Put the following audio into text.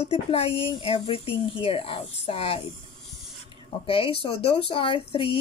Multiplying everything here outside. Okay, so those are three.